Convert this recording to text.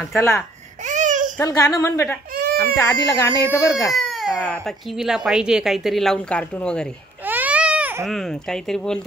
चला चल, गाणं म्हण बेटा. आमच्या आधीला गाणं येतं बरं का. हा, आता किवीला पाहिजे काहीतरी लावून कार्टून वगैरे. काहीतरी बोलते.